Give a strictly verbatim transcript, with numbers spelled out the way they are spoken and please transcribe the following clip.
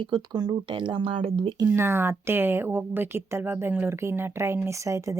ಕೂತ್ಕೊಂಡು ಊಟ ಎಲ್ಲ ಮಾಡಿದ್ವಿ. ಇನ್ನು ಅತ್ತೆ ಹೋಗ್ಬೇಕಿತ್ತಲ್ವ ಬೆಂಗಳೂರಿಗೆ, ಇನ್ನು ಟ್ರೈನ್ ಮಿಸ್ ಆಯ್ತದೆ.